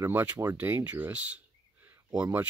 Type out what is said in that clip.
Are much more dangerous or much